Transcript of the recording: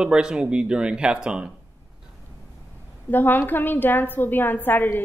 Celebration will be during halftime. The homecoming dance will be on Saturday.